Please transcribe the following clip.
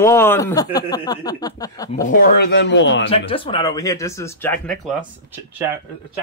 One. More than one. Check this one out over here. This is Jack Nicklaus. Jack.